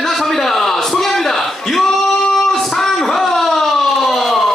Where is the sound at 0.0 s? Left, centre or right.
Centre.